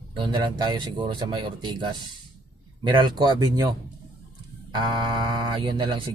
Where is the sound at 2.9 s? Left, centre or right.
Centre.